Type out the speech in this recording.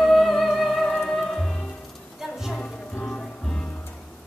Then I'm sure to get a.